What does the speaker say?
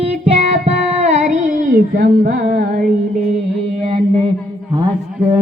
त्या पारी सांभाळिले अन हक्क.